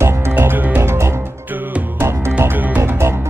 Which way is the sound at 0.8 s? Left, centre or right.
Right.